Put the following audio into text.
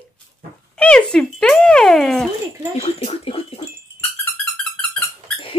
Eh, super! Écoute, écoute, écoute, écoute.